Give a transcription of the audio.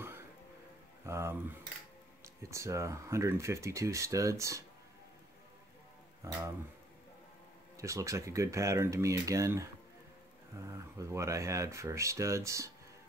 It's 152 studs. Just looks like a good pattern to me again with what I had for studs.